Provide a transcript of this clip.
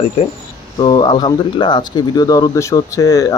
বাড়িতে। তো আলহামদুলিল্লাহ আজকে ভিডিও দেওয়ার উদ্দেশ্য হচ্ছে